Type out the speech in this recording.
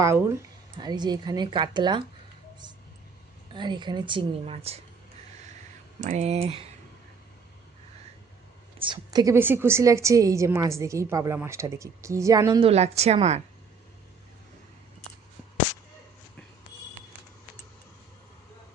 বাউল, আর এই যে এখানে কাতলা, আর এখানে চিংড়ি মাছ। মানে সব থেকে বেশি খুশি লাগছে এই যে মাছ দেখে, এই পাবলা মাছটা দেখে কী যে আনন্দ লাগছে আমার।